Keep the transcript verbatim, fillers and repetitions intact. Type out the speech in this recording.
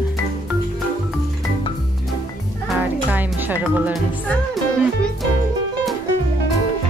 Harikaymış arabalarınız.